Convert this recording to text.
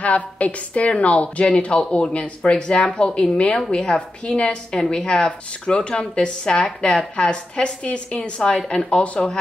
Have external genital organs. For example, in male, we have penis and we have scrotum, the sac that has testes inside and also